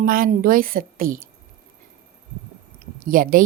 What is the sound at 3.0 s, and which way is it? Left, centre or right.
Speech, right.